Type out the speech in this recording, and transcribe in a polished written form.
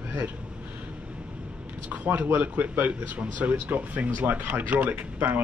Ahead. It's quite a well-equipped boat, this one, so it's got things like hydraulic bow